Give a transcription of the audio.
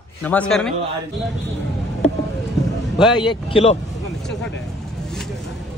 नमस्कार. मी भैया 1 किलो.